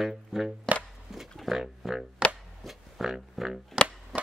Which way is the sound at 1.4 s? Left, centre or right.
Centre.